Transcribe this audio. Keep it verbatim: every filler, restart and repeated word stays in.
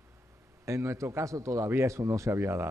En nuestro caso todavía eso no se había dado.